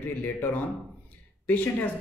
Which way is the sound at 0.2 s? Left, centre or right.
Left.